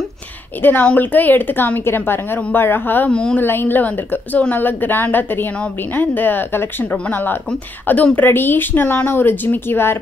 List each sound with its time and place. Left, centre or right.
0.6 s a woman's voice: left
3.1 s a woman's voice: centre
3.3 s a woman's voice: left